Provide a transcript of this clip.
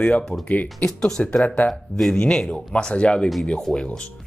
Porque esto se trata de dinero, más allá de videojuegos.